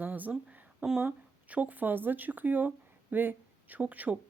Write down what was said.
Lazım. Ama çok fazla çıkıyor ve çok çok.